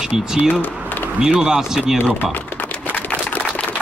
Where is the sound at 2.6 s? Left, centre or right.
Left.